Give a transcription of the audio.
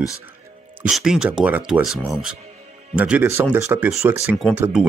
Estende agora as tuas mãos na direção desta pessoa que se encontra doente.